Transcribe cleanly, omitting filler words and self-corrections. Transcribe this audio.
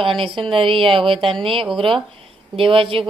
आणि सुंदरी या उभयतांनी उग्र देवाची.